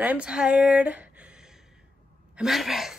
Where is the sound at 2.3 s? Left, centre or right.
Centre.